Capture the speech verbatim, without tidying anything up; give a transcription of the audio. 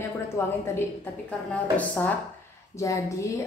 Aku udah tuangin tadi, tapi karena rusak, jadi.